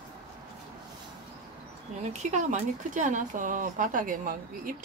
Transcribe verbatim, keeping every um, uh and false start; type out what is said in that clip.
얘는 키가 많이 크지 않아서 바닥에 막 잎.